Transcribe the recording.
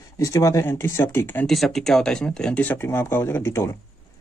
इसके बाद है एंटीसेप्टिक। एंटीसेप्टिक क्या होता है इसमें, तो एंटीसेप्टिक में आपका हो जाएगा डिटोल।